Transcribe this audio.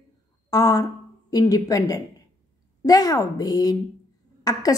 Are independent. They have been accustomed.